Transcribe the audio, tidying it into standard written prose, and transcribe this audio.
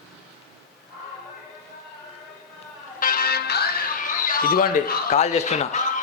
ఇదిగోండి కాల్ చేస్తున్నా.